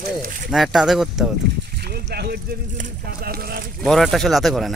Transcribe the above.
না, একটা হাতে করতে হবে তো, বড় একটা আসলে হাতে করে না।